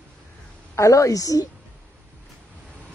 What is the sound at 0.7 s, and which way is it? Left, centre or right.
Speech, left.